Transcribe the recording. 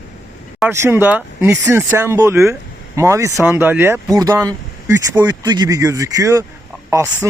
Karşımda Nice'in sembolü mavi sandalye. Buradan 3 boyutlu gibi gözüküyor. Aslında